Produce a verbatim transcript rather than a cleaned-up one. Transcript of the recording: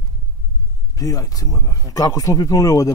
Jajce moje, kako smo pipnuli ovo?